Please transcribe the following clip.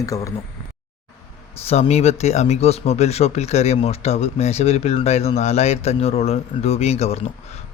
കവർന്നു. സമീപത്തെ amigos mobile ഷോപ്പിൽ കയറിയ മോഷ്ടാവ് മേശവിരിപ്പിലുണ്ടായിരുന്ന 4500-ഓളം രൂപയും കവർന്നു.